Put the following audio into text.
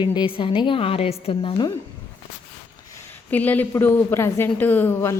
పిండేసాను, ఇక ఆరేస్తున్నాను. పిల్లలు ఇప్పుడు ప్రజెంట్ వాళ్ళ.